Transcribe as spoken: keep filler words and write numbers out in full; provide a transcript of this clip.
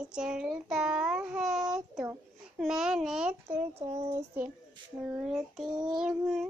चलता है तो मैंने तुझे से ढूंढती हूँ।